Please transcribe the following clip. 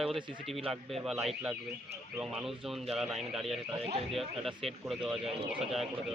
CCTV লাগবে বা light লাগবে এবং মানুষজন যারা লাইনে দাঁড়িয়ে আছে তাদেরকে যদি একটা সেট করে দেওয়া যায়, বসার জায়গা করে দেওয়া।